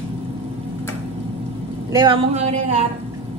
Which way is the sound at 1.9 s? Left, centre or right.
Centre.